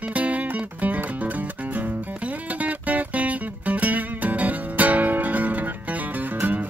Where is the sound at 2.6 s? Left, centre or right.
Right.